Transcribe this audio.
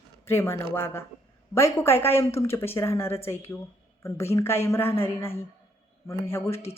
प्रेमानं वागा. बायको काय कायम तुमच्यापाशी राहणारच आहे की हो, पण बहीण कायम राहणारी नाही. म्हणून ह्या गोष्टी.